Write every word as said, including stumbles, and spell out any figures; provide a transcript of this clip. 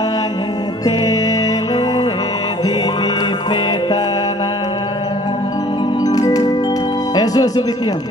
Tele dili petana. Eso es suficiente.